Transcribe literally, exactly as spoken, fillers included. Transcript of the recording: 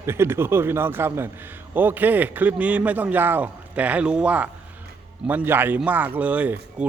ดูพี่น้องครับนั่นโอเค คลิปนี้ไม่ต้องยาว แต่ให้รู้ว่า มันใหญ่มากเลยกู